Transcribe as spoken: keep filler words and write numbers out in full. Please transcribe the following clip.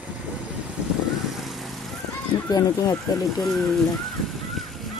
Look, we are looking at the little.